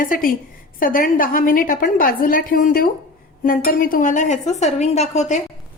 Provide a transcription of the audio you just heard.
यासाठी साधारण 10 मिनिट आपण बाजूला ठेवून देऊ. नंतर मी तुम्हाला ह्याचं सर्विंग दाखवते.